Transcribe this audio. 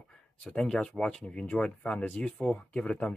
So thank you guys for watching. If you enjoyed, found this useful, give it a thumbs